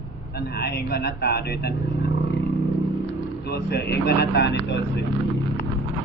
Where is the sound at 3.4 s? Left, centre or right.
Left.